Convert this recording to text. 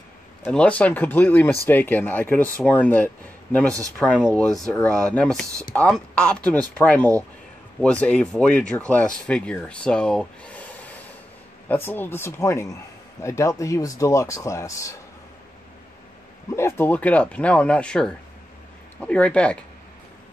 Unless I'm completely mistaken, I could have sworn that Nemesis Primal was, or Optimus Primal was a Voyager class figure, so that's a little disappointing. I doubt that he was deluxe class. I'm going to have to look it up. No, I'm not sure. I'll be right back.